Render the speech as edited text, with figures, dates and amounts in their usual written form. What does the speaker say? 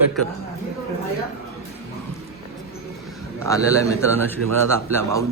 Cut कर. आलेला आहे मित्रांनो श्रीमंत आपल्या भाऊ.